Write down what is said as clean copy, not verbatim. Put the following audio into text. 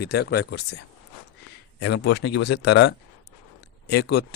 ফিতা ক্রয় করছে। এখন প্রশ্নে কি বলছে, তারা একত্রে।